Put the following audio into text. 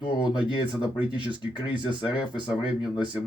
Надеяться на политический кризис РФ и со временем на